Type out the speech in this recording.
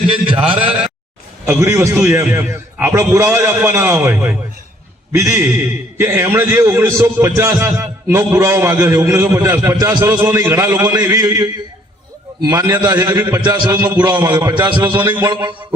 કે જ્યારે અઘરી વસ્તુ છે એમ આપણે પુરાવા જ આપવાના ના હોય. બીજી કે એમણે જે 1950 નો પુરાવો માંગ્યો છે, 1950, 50 વર્ષનો નહીં, ઘણા લોકોને એવી માન્યતા છે કે 50 વર્ષનો પુરાવો માંગે, 50 વર્ષનો નહીં પણ.